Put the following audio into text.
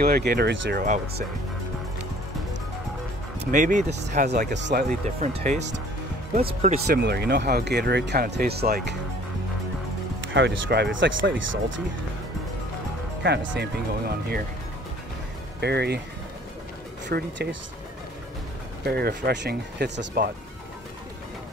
Gatorade Zero, I would say. Maybe this has like a slightly different taste, but it's pretty similar. You know how Gatorade kind of tastes like, how I describe it? It's like slightly salty. Kind of the same thing going on here. Very fruity taste. Very refreshing, hits the spot.